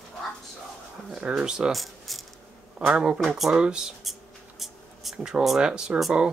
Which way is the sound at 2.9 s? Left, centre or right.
Centre.